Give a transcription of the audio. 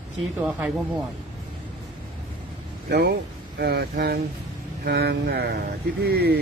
ชี้ตัวใครมั่ว แล้ว ทาง ที่พี่